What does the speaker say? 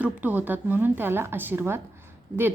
तृप्त होतात, म्हणून त्याला आशीर्वाद देतो.